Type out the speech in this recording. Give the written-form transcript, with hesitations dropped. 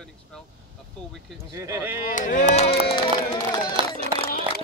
Spell of 4 wickets.